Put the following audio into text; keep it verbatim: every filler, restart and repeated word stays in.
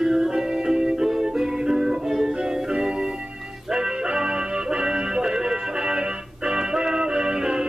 Hero, the lederhosen new. They shout from the hillside, the valley.